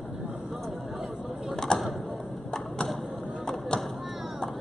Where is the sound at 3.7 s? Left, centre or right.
Left.